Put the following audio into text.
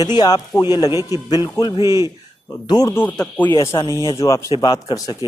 यदि आपको ये लगे कि बिल्कुल भी दूर दूर तक कोई ऐसा नहीं है जो आपसे बात कर सके।